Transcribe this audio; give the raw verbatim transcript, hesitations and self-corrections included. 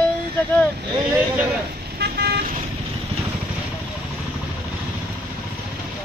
Jagan. Jai Jagan.